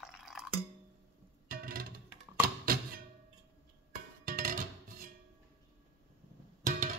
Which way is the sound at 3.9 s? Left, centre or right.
Right.